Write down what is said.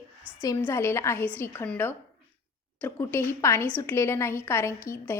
Same झालेला आहे श्रीखंड. तर कुठेही पाणी सुटलेलं नाही, कारण की.